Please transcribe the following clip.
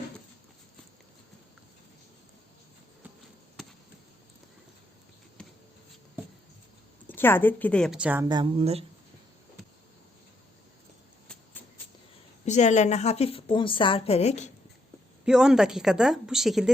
2 adet pide yapacağım ben bunları. Üzerlerine hafif un serperek bir 10 dakikada bu şekilde.